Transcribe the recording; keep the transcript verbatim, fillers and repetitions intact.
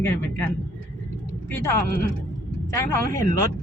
ไงเหมือนกัน พี่ทอง ช่างทองเห็นรถ